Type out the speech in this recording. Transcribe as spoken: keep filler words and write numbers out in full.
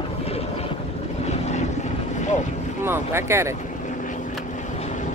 Oh. Come on, back at it.